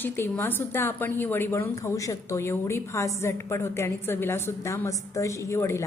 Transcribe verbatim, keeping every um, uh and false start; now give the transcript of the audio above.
तेव्हा सुद्धा आपण ही वडी बनवून खाऊ शकतो. एवढी फास्ट झटपट होते आणि चवीला सुद्धा मस्त अशी ही वडी.